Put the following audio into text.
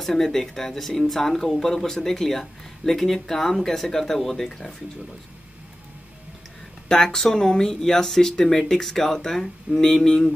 से हमें देखता है, जैसे इंसान का ऊपर ऊपर से देख लिया, लेकिन ये काम कैसे करता है वो देख रहा है फिजियोलॉजी। टैक्सोनॉमी या सिस्टमेटिक्स क्या होता है? नेमिंग,